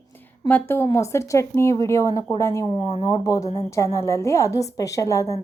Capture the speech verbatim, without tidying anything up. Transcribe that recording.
ಮತ್ತು ಮೊಸರು ಚಟ್ನಿ ವಿಡಿಯೋವನ್ನು ಕೂಡ ನೀವು ನೋಡ್ಬೋದು ನನ್ನ ಚಾನಲಲ್ಲಿ. ಅದು ಸ್ಪೆಷಲ್ ಆದಂಥ.